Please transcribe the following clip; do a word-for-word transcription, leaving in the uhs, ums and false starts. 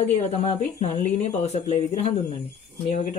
වගේ ඒවා තමයි අපි non linear power supply විදිහට හඳුන්වන්නේ. මේ වගේ.